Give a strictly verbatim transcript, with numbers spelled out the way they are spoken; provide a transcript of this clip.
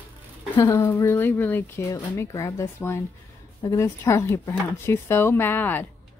Oh, really, really cute. Let me grab this one. Look at this Charlie Brown. She's so mad.